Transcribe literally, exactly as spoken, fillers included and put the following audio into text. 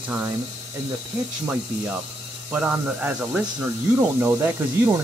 Time and the pitch might be up, but on the, as a listener, you don't know that because you don't.